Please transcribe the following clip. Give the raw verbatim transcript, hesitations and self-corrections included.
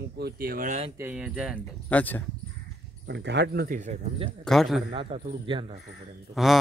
કોઈ તહેવાર આવે ને ત્યાં અહીંયા જાય અંદર. અચ્છા. પણ ઘાટ નથી સાહેબ, સમજ્યા? ઘાટ. તમારે નાતા થોડુંક ધ્યાન રાખવું પડે એમ તો. હા.